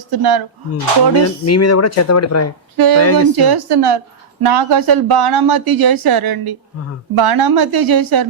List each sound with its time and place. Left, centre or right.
0.1 s a woman's voice: right
1.1 s speech: left
2.7 s a woman's voice: right
3.0 s speech: left
3.3 s a woman's voice: right